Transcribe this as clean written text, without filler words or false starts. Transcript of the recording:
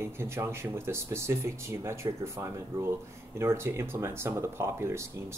In conjunction with a specific geometric refinement rule in order to implement some of the popular schemes.